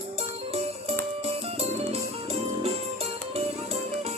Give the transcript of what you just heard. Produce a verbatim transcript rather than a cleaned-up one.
(no speech)